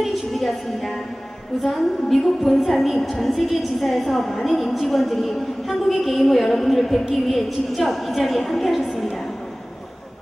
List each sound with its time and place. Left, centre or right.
0.0 s a woman's voice: centre